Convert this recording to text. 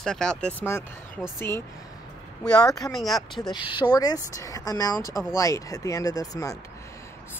Stuff out this month. We'll see. We are coming up to the shortest amount of light at the end of this month.